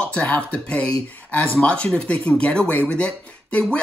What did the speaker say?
To have to pay as much, and if they can get away with it, they will.